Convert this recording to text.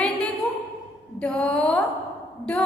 देखो, ढ ढ।